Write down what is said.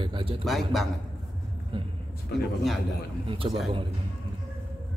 Baik aja tuh. Baik banget. Ini buktinya ada. Coba Bang Aliman.